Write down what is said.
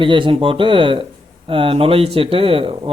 Application போட்டு நுழைவுச்சீட்டு.